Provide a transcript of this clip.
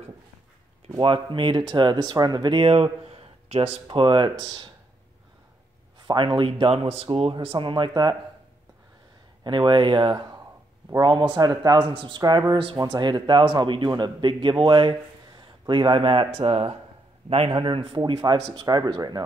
If you made it to this far in the video, just put finally done with school or something like that. Anyway, we're almost at 1,000 subscribers. Once I hit 1,000, I'll be doing a big giveaway. I believe I'm at 945 subscribers right now.